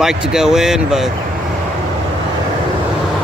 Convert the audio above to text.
Like to go in, but.